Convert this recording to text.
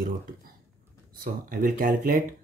So I will calculate.